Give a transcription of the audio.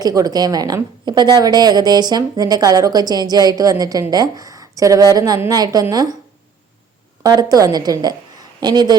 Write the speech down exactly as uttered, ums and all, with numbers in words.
കൊടുക്കുകയും വേണം. ഇപ്പോൾ ഇതവിടെ ഏകദേശം ഇതിന്റെ കളറൊക്കെ ചേഞ്ച് ആയിട്ട് വന്നിട്ടുണ്ട്. ചെറുപയർ നന്നായിട്ടൊന്ന് വറുത്ത് വന്നിട്ടുണ്ട്. ഇനി ഇതൊരു